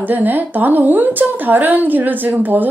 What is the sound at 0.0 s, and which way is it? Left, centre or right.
A woman's voice, right.